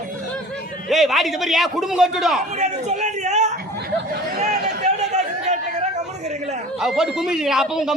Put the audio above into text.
ஏய் வாடி, இது மாதிரி ஏன் குடும்பம் கொட்டுடும். முடியாது சொல்லாடியா? தேவடா தாசன் கேட்டுக்கிறேன், கம்முனுக்குறீங்களே. அவ போட்டு கும்பிட்டு அப்பவும்.